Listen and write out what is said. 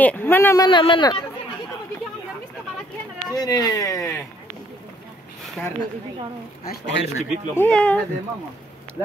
Mana, mana, mana? Sini. Iya.